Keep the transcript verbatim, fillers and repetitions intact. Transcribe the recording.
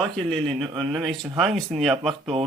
Hava kirliliğini önlemek için hangisini yapmak doğru?